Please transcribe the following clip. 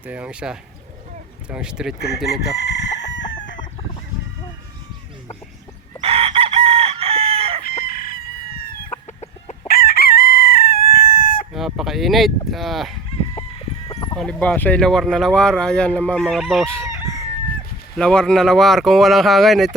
Ito yung isa. Ito yung street comb din ito. Napakainit. Palibasa ay lawar na lawar. Ayan naman mga boss. Lawar na lawar. Kung walang hangin, ito.